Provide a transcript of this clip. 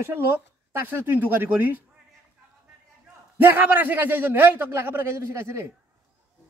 লোক, তার সাথে তুই দোকানি করিস। লেখাপড়া শেখাইছে এই জন্য। এই তোকে লেখাপড়া এই জন্য শেখাইছে রে।